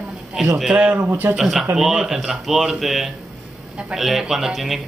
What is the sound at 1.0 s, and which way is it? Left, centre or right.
Speech, right.